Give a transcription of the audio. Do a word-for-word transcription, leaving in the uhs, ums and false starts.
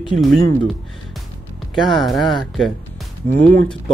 Que lindo! Caraca, muito top.